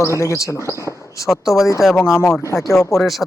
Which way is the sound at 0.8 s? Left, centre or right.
Left.